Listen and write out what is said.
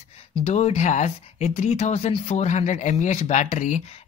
Though it has a 3400 mAh battery,